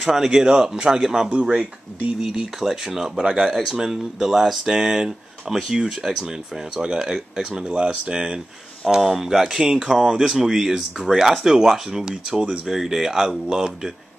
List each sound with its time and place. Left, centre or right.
0.0 s speech: centre
2.2 s speech: centre
3.3 s speech: centre
3.6 s speech: centre
9.0 s speech: centre
12.6 s speech: centre